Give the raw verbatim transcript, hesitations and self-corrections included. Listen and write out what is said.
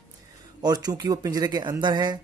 और चूंकि वो पिंजरे के अंदर है।